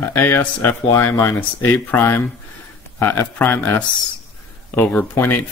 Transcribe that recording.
ASFY minus A prime F prime S over 0.85